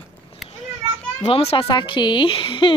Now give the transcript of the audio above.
Vamos passar aqui.